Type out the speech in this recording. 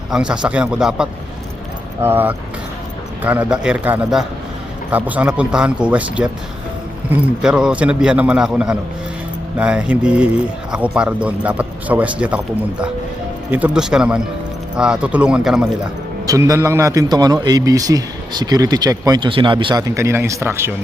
Ang sasakyan ko dapat Canada, Air Canada. Tapos ang napuntahan ko WestJet. Pero sinabihan naman ako na ano, na hindi ako para doon, dapat sa WestJet ako pumunta. Introduce ka naman, tutulungan ka naman nila. Sundan lang natin tong ano, ABC security checkpoint, yung sinabi sa atin kaninang instruction.